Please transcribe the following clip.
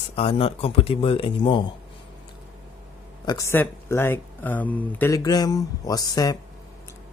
Are not compatible anymore, except like Telegram, WhatsApp.